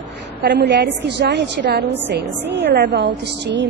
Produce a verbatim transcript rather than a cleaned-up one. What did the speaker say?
Para mulheres que já retiraram o seio. Assim eleva a autoestima.